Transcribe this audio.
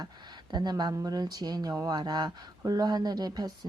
나는 만물을 지은 여호와라. 홀로 하늘을 폈으며.